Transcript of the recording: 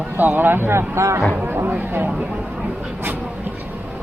259ก็ไม่แพง